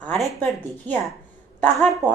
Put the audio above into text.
আর একবার দেখিয়া তাহার পর।